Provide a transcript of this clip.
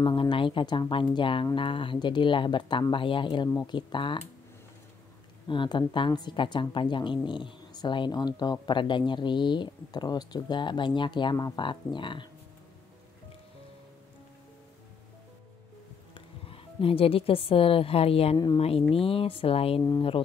Mengenai kacang panjang. Nah, jadilah bertambah ya ilmu kita tentang si kacang panjang ini. Selain untuk pereda nyeri, terus juga banyak ya manfaatnya. Nah, jadi keseharian emak ini selain.